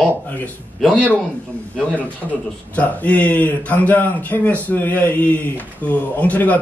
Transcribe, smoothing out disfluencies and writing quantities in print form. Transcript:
알겠습니다. 명예로운 좀 명예를 찾아줬습니다. 자, 이 당장 KBS의 이 그 엉터리가.